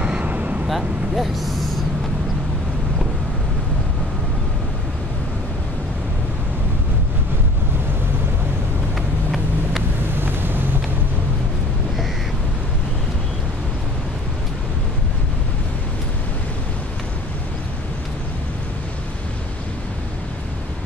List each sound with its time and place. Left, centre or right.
0.0 s vehicle: right
0.7 s speech: centre
10.1 s vehicle: right